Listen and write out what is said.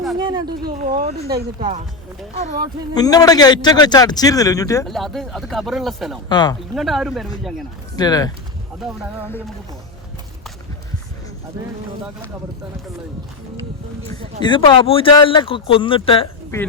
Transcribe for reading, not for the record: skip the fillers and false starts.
ഇങ്ങനെ ഒരു റോഡ് ഉണ്ടായിരുന്നിട്ടാ. ആ റോഡിൽ മുന്നേ ഇവിടെ ഗേറ്റൊക്കെ വെച്ച് അടച്ചിരുന്നില്ലേ കുഞ്ഞുട്ടിയെ? അല്ല, അത് കബറുള്ള സ്ഥലം. ഇങ്ങോട്ട് ആരും വരവില്ല അങ്ങനെ. ഇല്ലേ? അത് അവിടെ അതുകൊണ്ട് നമുക്ക് പോവാം. അത് ശ്രോതാക്കളെ കബർത്താനൊക്കെ ഉള്ളത്. ഇതിപ്പോ അബൂജഹലിനെ കൊന്നിട്ട്.